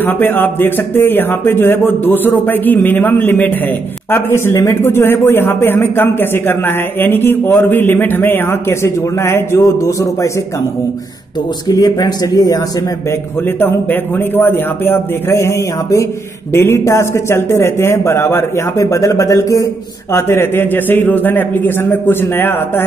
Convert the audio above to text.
यहाँ पे आप देख सकते हैं यहाँ पे जो है वो 200 रुपए की मिनिमम लिमिट है। अब इस लिमिट को जो है वो यहाँ पे हमें कम कैसे करना है, यानी कि और भी लिमिट हमें यहाँ कैसे जोड़ना है जो 200 रुपए से कम हो। तो उसके लिए फ्रेंड्स चलिए यहाँ से मैं बैक हो लेता हूँ। बैक होने के बाद यहाँ पे आप देख रहे हैं यहाँ पे डेली टास्क चलते रहते हैं बराबर, यहाँ पे बदल बदल के आते रहते हैं। जैसे ही रोजधन एप्लीकेशन में कुछ नया आता है।